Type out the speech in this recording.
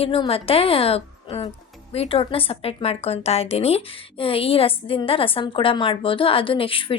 ನೀರನ್ನು ಮತ್ತು ಬೀಟ್ರೋಟ್ನ ಸಪ್ರೇಟ್ ಮಾಡ್ಕೊತಾ ಇದ್ದೀನಿ. ಈ ರಸದಿಂದ ರಸಂ ಕೂಡ ಮಾಡ್ಬೋದು, ಅದು ನೆಕ್ಸ್ಟ್.